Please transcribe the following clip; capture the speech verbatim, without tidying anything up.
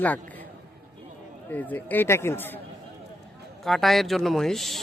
লাখ। এই যে এইটা কিনছি কাটায়ের জন্য মহিষ।